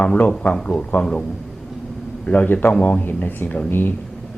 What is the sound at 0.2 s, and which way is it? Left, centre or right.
Speech, left.